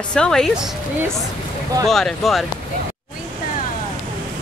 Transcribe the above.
É isso? Isso. Bora, bora.